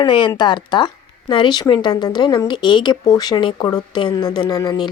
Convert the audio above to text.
ಅಂತ ಅರ್ಥ. ನರಿಷ್ಮೆಂಟ್ ಅಂತಂದರೆ ನಮಗೆ ಹೇಗೆ ಪೋಷಣೆ ಕೊಡುತ್ತೆ ಅನ್ನೋದನ್ನು ನಾನು.